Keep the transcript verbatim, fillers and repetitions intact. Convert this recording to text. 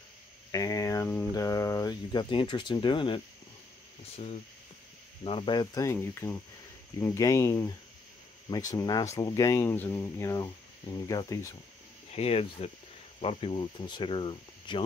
and uh, you've got the interest in doing it, it's a, not a bad thing. You can you can gain, make some nice little gains, and you know, and you got these heads that a lot of people would consider junk.